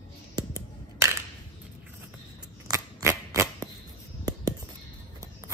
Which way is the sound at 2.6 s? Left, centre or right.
Centre.